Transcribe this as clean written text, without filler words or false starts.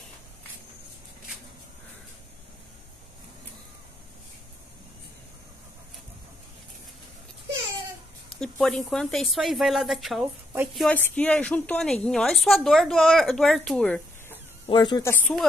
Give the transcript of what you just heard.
E por enquanto é isso aí, vai lá dar tchau. Olha aqui, ó, isso aqui juntou, neguinho. Olha a sua dor do Arthur. O Arthur tá suando.